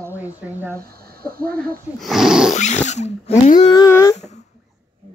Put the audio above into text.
Always dreamed of. But we're on a hot streak.